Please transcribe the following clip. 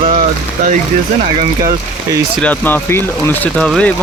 তারিখ দিয়েছেন, আগামীকাল এই সিরাত মাহফিল অনুষ্ঠিত হবে। এবং